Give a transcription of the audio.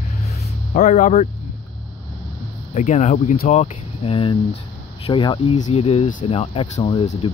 All right, Robert. Again, I hope we can talk and show you how easy it is and how excellent it is to do